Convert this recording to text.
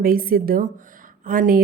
ಬೇಯಿಸಿದ್ದು ಆ ನೀರು.